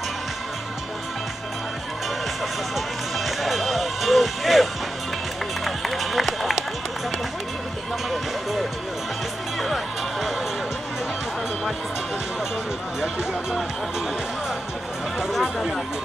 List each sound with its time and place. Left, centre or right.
3.3 s music: centre
5.6 s run: centre
15.4 s a sound: centre